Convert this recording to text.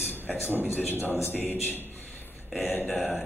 Excellent musicians on the stage, and